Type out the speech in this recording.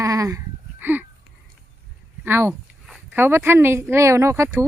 เอาเขาว่าท่านในแล้วเนาะเขาถู